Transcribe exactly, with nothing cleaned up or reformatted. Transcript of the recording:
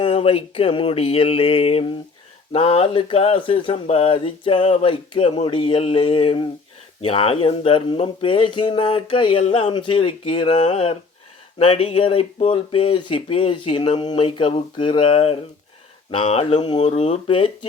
வைக்க முடியலே, நாலு காசு சம்பாதிச்சா வைக்க முடியலே. நியாயம் தர்மம் பேசினாக்க எல்லாம் சிரிக்கிறார், நடிகரைப் போல் பேசி பேசி நம்மை கவுக்கிறார். நாளும் ஒரு பேச்சு.